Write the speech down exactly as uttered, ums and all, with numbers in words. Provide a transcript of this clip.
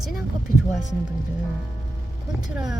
진한 커피 좋아하시는 분들 콘트라.